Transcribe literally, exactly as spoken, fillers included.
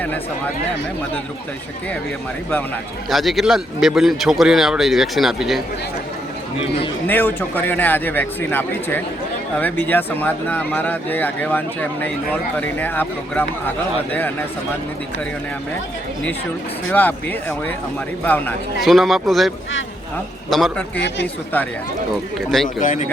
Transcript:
અને સમાજને અમે મદદરૂપ થઈ શકીએ એવી અમારી ભાવના છે. આજે કેટલા બેબલી છોકરીઓને આપણે વેક્સિન આપી છે? નેવું છોકરીઓને આજે વેક્સિન આપી છે. હવે બીજા સમાજના અમારા જે આગેવાન છે એમને ઇન્વોલ્વ કરીને આ પ્રોગ્રામ આગળ વધે અને સમાજની દીકરીઓને અમે નિઃશુલ્ક સેવા આપીએ એ અમારી ભાવના છે. શું નામ આપનું સાહેબ? હા. તમારું? ડૉક્ટર કે પી સુતારિયા. Okay, thank you.